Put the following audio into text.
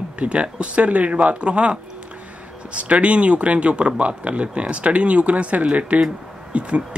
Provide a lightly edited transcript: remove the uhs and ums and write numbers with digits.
ठीक है, उससे रिलेटेड बात करो। हाँ, स्टडी इन यूक्रेन के ऊपर बात कर लेते हैं। स्टडी इन यूक्रेन से रिलेटेड